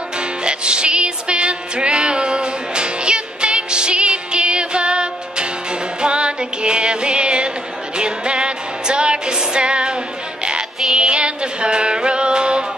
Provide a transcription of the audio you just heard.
That she's been through, you'd think she'd give up and wanna give in, but in that darkest hour, at the end of her rope,